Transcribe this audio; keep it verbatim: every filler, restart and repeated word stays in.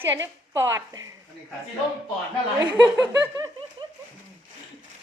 เชื้อในปอด อันนี้ขา สิลงปอดน่ารัก